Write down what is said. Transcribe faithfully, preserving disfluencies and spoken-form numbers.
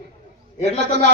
એટલે તમે.